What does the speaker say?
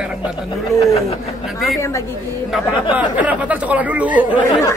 Serang Banten dulu. Nanti Maaf ya Mbak Gigi. Nggak apa-apa, kan Rafathar sekolah dulu.